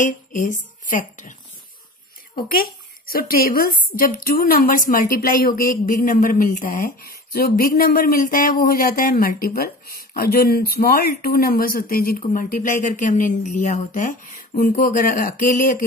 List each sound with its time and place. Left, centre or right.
0.0 s speech: left
2.3 s a woman's voice: left